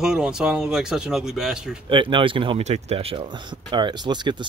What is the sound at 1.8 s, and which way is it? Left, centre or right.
Speech, centre.